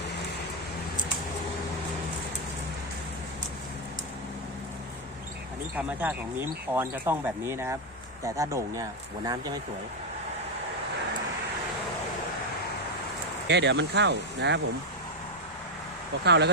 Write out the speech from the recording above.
อันนี้ธรรมชาติของมิ้มคอนจะต้องแบบนี้นะครับ แต่ถ้าโด่งเนี่ยหัวน้ำจะไม่สวย โอเคเดี๋ยวมันเข้านะครับผม พอเข้าแล้วก็